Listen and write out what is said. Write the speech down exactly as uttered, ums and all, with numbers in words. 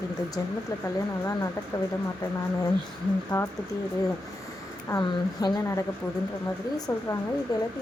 இந்த ஜென்மத்தில் கல்யாணம்லாம் நடக்க விட மாட்டேன் நான், பார்த்துட்டே இரு, என்ன நடக்க போகுதுன்ற மாதிரி சொல்கிறாங்க. இது எல்லாத்தையும்.